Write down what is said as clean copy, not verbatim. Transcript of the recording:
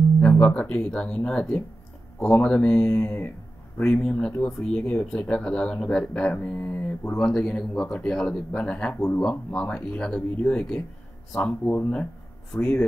දැන් හුඟක් කට්ටිය හිතන් ඉන්නවා ඇති කොහොමද මේ ප්‍රීමියම් නැතුව ෆ්‍රී එකේ වෙබ්සයිට් එකක් හදාගන්න බැරි මේ පුළුවන්ද කියන එක හුඟක් කට්ටිය අහලා තිබ්බා. නැහැ, පුළුවන්. මම ඊළඟ වීඩියෝ එකේ සම්පූර්ණ ෆ්‍රී.